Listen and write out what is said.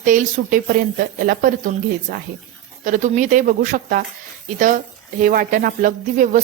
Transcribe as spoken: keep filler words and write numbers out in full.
तेल सुटेपर्यंत याला परतून घ्यायचं आहे. तर तुम्ही ते बघू शकता, इथं हे वाटण आपलं अगदी व्यवस्थित.